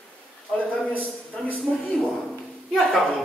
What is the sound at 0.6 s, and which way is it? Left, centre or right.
Speech, left.